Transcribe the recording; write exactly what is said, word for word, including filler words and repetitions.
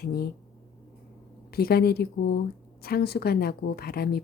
테니 비가 내리고 창수가 나고 바람이.